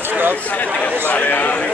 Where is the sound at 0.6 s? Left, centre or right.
Left.